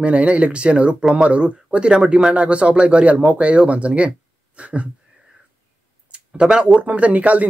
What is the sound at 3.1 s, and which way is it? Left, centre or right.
Speech, centre.